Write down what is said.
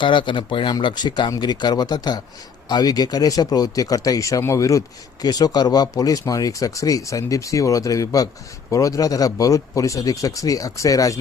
કારક અને પરિણામલક્ષી કામગીરી કરવા તથા આવી ગેરકાયદેસર પ્રવૃત્તિઓ કરતા ઇસમો વિરુદ્ધ કેસો કરવા પોલીસ મહાનિરીક્ષક શ્રી સંદીપસિંહ, વડોદરા વિભાગ, વડોદરા તથા ભરૂચ પોલીસ અધિક્ષક શ્રી અક્ષયરાજ.